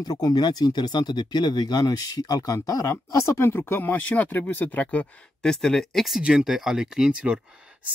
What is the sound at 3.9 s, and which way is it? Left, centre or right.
Speech, left.